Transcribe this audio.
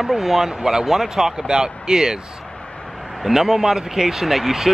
Number one, what I want to talk about is the number one modification that you should